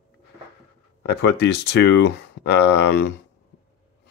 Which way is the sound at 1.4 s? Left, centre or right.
Left.